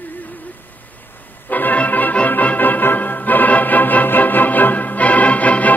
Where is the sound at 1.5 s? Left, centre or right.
Left.